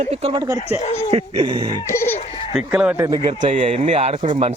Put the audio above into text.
పిక్కలు పట్టుకొచ్చే. పిక్కలు బట్టి ఎందుకు ఖర్చు అయ్యా? ఎన్ని ఆడుకునే.